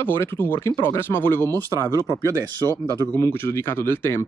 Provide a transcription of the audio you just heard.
Lavoro è tutto un work in progress, ma volevo mostrarvelo proprio adesso, dato che comunque ci ho dedicato del tempo.